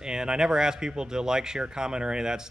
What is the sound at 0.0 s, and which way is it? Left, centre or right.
Speech, centre.